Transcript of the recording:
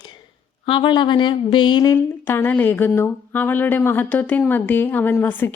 അവൾ അവന് വെയിലിൽ തണലേകുന്നു. അവളുടെ മഹത്വത്തിൻ മധ്യേ അവൻ വസിക്കുന്നു.